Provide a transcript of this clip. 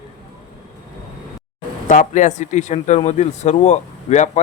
Tapadia city सेंटरमधील सर्व व्यापारी.